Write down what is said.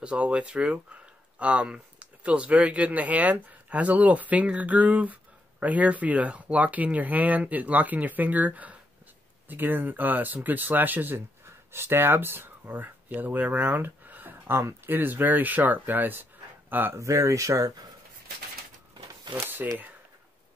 Goes all the way through. It feels very good in the hand. Has a little finger groove right here for you to lock in your hand, lock in your finger to get in some good slashes and stabs, or the other way around. It is very sharp, guys. Very sharp. Let's see.